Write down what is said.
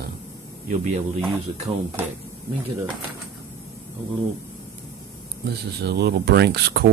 You'll be able to use a cone pick. Let me get a little, this is a little Brinks.